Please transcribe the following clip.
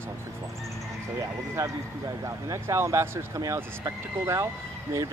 On free fly. So yeah, we'll just have these two guys out. The next owl ambassador is coming out is a spectacled owl, native.